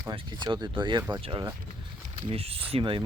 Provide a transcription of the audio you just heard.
Japońskie ciody dojebać, ale mistrz Simei.